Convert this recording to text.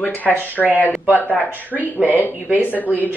A test strand, but that treatment, you basically